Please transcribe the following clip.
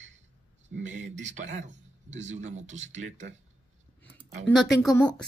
Me dispararon desde una motocicleta. Noten cómo